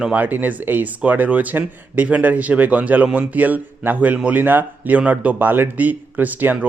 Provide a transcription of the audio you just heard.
Martinez এই স্কোয়াডে রয়েছেন। ডিফেন্ডার হিসেবে Gonzalo Montiel, Nahuel Molina, Leonardo Balerdi, Cristian.